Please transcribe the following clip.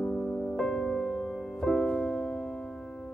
(no speech)